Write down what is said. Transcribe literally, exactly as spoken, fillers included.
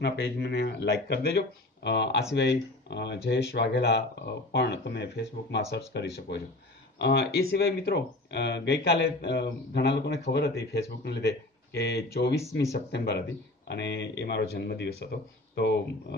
પેજને લાઈક કરી દેજો. આ સિવાય જયેશ વાઘેલા પણ તમે ફેસબુકમાં સર્ચ કરી શકો છો. એ સિવાય મિત્રો, ગઈકાલે ઘણા લોકોને ખબર હતી ફેસબુકને લીધે કે ચોવીસમી સપ્ટેમ્બર હતી અને એ મારો જન્મદિવસ હતો. તો